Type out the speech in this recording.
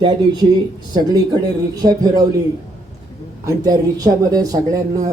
त्या दिवशी सगळीकडे रिक्षा फिरवली आणि त्या रिक्षामध्ये सगळ्यांना.